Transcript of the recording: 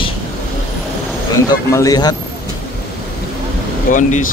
Untuk melihat kondisi.